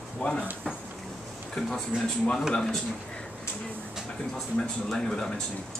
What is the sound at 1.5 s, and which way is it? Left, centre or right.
Speech, centre.